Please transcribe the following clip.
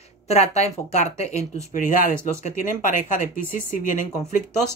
Trata de enfocarte en tus prioridades. Los que tienen pareja de Piscis, si vienen conflictos.